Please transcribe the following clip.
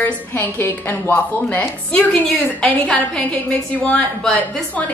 Pancake and Waffle Mix. You can use any kind of pancake mix you want, but this one